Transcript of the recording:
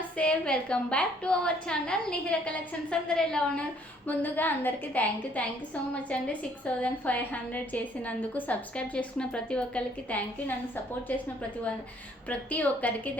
నమస్తే, welcome back to our channel Nihira Collections. అందరు ఎలా ఉన్నారు? ముందుగా అందరికీ thank you so much అండి. 6500 చేసినందుకు. సబ్స్క్రైబ్ చేసుకున్న ప్రతి ఒక్కరికి thank you. నన్ను సపోర్ట్ చేసిన ప్రతి ఒక్కరికి.